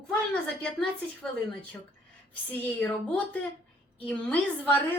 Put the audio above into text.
Буквально за 15 хвилиночок всієї роботи, і ми зварили.